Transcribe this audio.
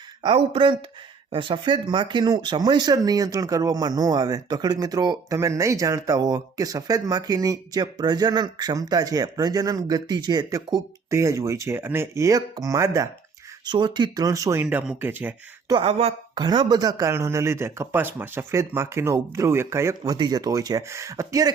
આ ઉપરાંત સફેદ માખીનું સમયસર નિયંત્રણ કરવામાં ન આવે તો ખેડૂત મિત્રો, તમે નહીં જાણતા હો કે સફેદ માખીની જે પ્રજનન ક્ષમતા છે, પ્રજનન ગતિ છે તે ખૂબ તેજ હોય છે અને એક માદા 100થી 300 ઈંડા મૂકે છે. તો આવા ઘણા બધા કારણોને લીધે કપાસમાં સફેદ માખીનો ઉપદ્રવ એકાએક વધી જતો હોય છે. અત્યારે.